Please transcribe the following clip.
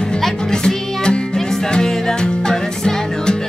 La hipocresía en esta vida parece no.